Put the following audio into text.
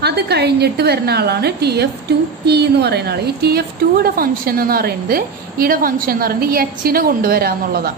അത് കഴിഞ്ഞിട്ട് വരുന്ന ആളാണ് TF2E എന്ന് പറയുന്ന ആൾ. ഈ TF2യുടെ ഫംഗ്ഷൻ എന്ന് പറയുന്നത്, ഈയുടെ ഫംഗ്ഷൻ എന്ന് പറയുന്നത് എച്ചിനെ കൊണ്ടുവരാന്നുള്ളതാണ്.